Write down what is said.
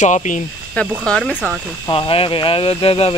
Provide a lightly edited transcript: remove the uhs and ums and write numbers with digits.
चाय पीन। मैं बुखार में साथ हूँ। हाँ है।